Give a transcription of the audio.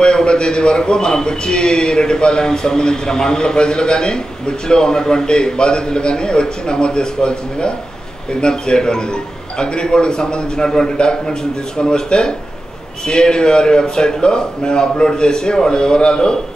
31వ తేదీ వరకు మన బుచ్చిరెడ్డిపాలెం సంబంధించిన మండల ప్రజలు కానీ, బుచ్చిలో ఉన్నటువంటి బాధితులు కానీ వచ్చి నమోదు చేసుకోవాల్సిందిగా విజ్ఞప్తి చేయడం అనేది. అగ్రిగోల్డ్కి సంబంధించినటువంటి డాక్యుమెంట్స్ని తీసుకొని వస్తే సిఐడి వారి వెబ్సైట్లో మేము అప్లోడ్ చేసి వాళ్ళ వివరాలు